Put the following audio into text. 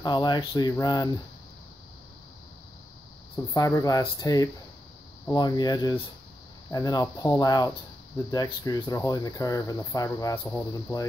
I'll actually run some fiberglass tape along the edges, and then I'll pull out the deck screws that are holding the curve, and the fiberglass will hold it in place.